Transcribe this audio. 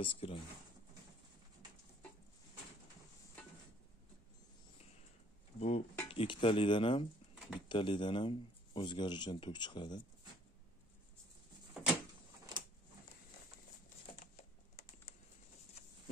Kiradi. Bu ikkitalidan ham, bittalidan ham o'zgaruvchan tok chiqadi.